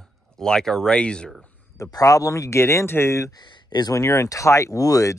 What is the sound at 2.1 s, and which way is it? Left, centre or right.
Speech, left.